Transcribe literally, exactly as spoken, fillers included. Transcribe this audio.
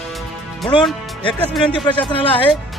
म्हणून एकच विनंती प्रशासनाला आहे.